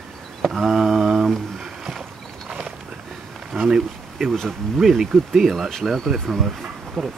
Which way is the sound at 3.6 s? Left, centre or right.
Centre.